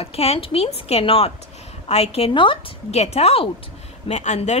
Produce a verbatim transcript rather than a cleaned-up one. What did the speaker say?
Can't means cannot. I cannot get out. मैं अंदर।